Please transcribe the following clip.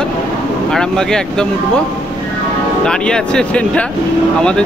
আরামবাগে একদম উঠবো। দাঁড়িয়ে আছে ট্রেনটা আমাদের।